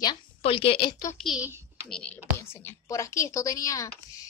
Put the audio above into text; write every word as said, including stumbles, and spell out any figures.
¿Ya? Porque esto aquí, miren, les voy a enseñar. Por aquí esto tenía.